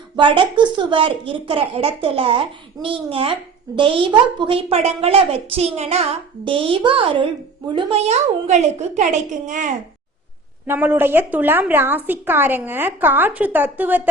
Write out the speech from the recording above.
வடக்கு சுவர் இருக்கிற இடத்துல நீங்க தெய்வ புகைப்படங்களை வச்சீங்கன்னா தெய்வ அருள் முழுமையா உங்களுக்கு கிடைக்குங்க. நம்மளுடைய துலாம் ராசிக்காரங்க காற்று தத்துவத்தை